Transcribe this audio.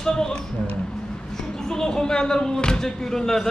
Olur. Şu kuzu lokum eller bulunabilecek bir ürünlerden.